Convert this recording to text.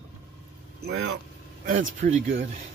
Well, that's pretty good.